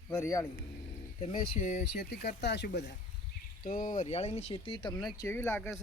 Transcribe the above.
વરિયાળી તમે શેતી કરતા હશો બધા, તો વરિયાળીની ખેતી તમને કેવી લાગે છે?